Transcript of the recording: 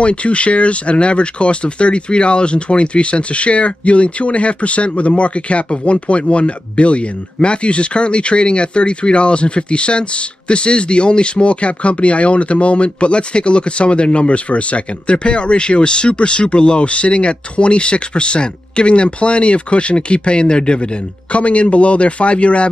2 shares at an average cost of $33.23 a share, yielding 2.5% with a market cap of $1.1 billion. Matthews is currently trading at $33.50. This is the only small cap company I own at the moment, but let's take a look at some of their numbers for a second. Their payout ratio is super, super low, sitting at 26%, giving them plenty of cushion to keep paying their dividend. Coming in below their 5-year